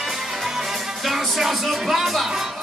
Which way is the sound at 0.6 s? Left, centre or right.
Centre.